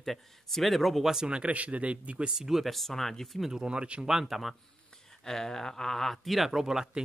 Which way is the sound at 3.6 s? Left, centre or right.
Right.